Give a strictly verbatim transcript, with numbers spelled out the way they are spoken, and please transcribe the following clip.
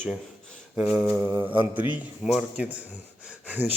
Е, Андрій Маркет.